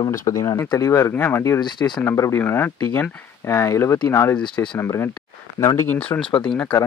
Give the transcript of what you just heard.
Kilometres பார்த்தீங்கன்னா தெளிவாக இருக்குங்க. வண்டியோட ரிஜிஸ்ட்ரேஷன் நம்பர் அப்படின்னா TN 74 registration நம்பருங்க. இந்த வண்டிக்கு இன்சூரன்ஸ் பார்த்தீங்கன்னா.